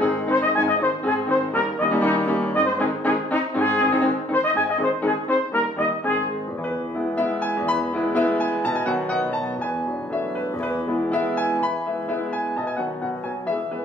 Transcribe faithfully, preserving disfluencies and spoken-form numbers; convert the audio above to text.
(no speech)